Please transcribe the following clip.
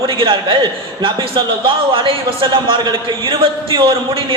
கூறுகிறார்கள், நபி ஸல்லல்லாஹு அலைஹி வஸல்லம் அவர்களுக்கு 21 முடி.